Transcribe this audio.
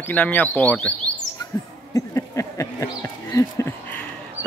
Aqui na minha porta.